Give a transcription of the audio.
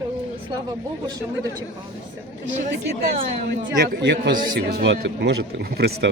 Слава Богу, що ми дочекалися. Що таке. Як вас всіх звати? Можете представити?